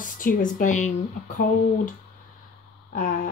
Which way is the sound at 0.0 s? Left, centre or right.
Left.